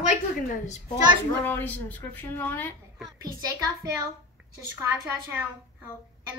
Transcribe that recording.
I like looking at this ball. You wrote all these inscriptions on it. Peace, take off, Phil. Subscribe to our channel and.